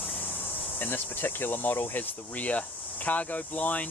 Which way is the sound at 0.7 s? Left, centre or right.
Left.